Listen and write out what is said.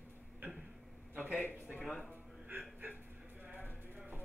Okay, sticking on.